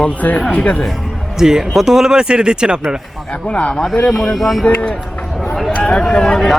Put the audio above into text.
বলছে, ঠিক আছে। জি, কত হলে পরে ছেড়ে দিচ্ছেন আপনারা? এখন আমাদের মনে করেন যে একটা মনে করেন।